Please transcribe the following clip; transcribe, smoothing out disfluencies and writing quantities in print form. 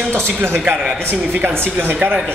Ciclos de carga. ¿Qué significan ciclos de carga? Que